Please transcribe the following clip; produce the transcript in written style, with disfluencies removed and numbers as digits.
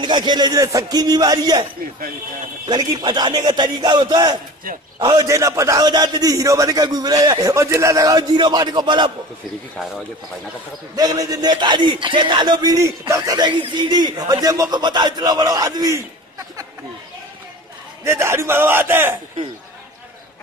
का खेल है, सख्खी बीमारी है। लड़की पटाने का तरीका होता है। और जेना पटाओ जाते थी हीरो बन के घूम रहे हैं और जेना लगाओ जीरो बाट को बल्ब। तो फिर की खा रहा हो सफाई ना कर सकते। देख लीजिए नेताजी चेता लो बीड़ी तब चलेगी सीढ़ी और जेबों पे बता इतना बड़ा आदमी ये झाड़ू मरवाते हैं।